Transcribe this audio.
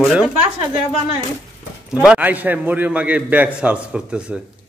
বাসা যা বানায়। আইসাই মরিয়ম আগে ব্যাগ সার্চ করতেছে।